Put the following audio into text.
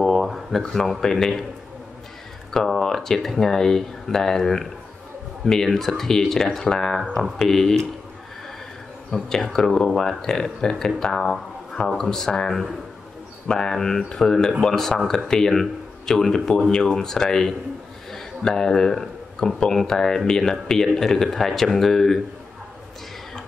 នៅក្នុងពេលនេះក៏ជាថ្ងៃដែលមានសទ្ធាជ្រះថ្លាអំពីម្ចាស់គ្រូឱវាទកតោហៅកំសាន្តបានធ្វើនៅបុណ្យសង្ឃទានជូនចំពោះញោមស្រីដែលកំពុងតែមានអាពាធឬក៏ថាជំងឺ។